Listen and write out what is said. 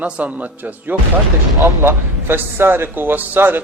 Nasıl anlatacağız? Yok kardeşim, Allah fessariku vessariku.